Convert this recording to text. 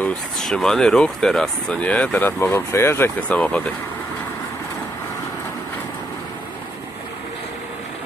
Wstrzymany ruch teraz, co nie? Teraz mogą przejeżdżać te samochody.